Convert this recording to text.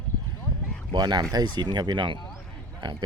บ่อน้ำไทยศิลป์ครับพี่น้อง